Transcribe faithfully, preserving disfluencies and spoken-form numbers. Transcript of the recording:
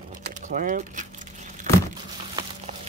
The clamp.